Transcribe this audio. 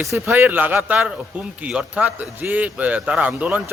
SFI এর লাগাতার হুমকি, অর্থাৎ যে তারা আন্দোলন।